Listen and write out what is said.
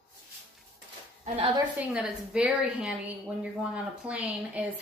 Another thing that is very handy when you're going on a plane is